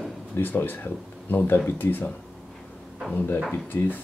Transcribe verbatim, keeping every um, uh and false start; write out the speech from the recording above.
This dog is healthy, no diabetes, uh. No diabetes.